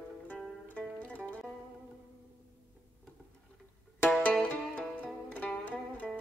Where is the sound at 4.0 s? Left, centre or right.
Centre.